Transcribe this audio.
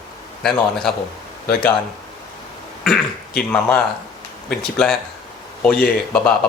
แน่นอนนะครับผม โดยการ กินมาม่าเป็นคลิปแรก โอเยบาบาบา